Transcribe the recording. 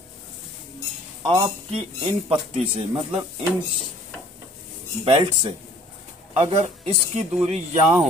आपकी इन पत्ती से, मतलब इन बेल्ट से अगर इसकी दूरी यहाँ।